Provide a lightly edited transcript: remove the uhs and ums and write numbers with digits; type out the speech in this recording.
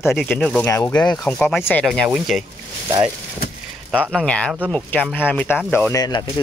Thể điều chỉnh được độ ngả của ghế, không có máy xe đâu nha quý anh chị. Đấy. Đó, nó ngã tới 128 độ nên là cái tư